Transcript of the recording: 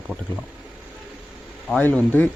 போட்டுக்கலாம். ஆயில் வந்து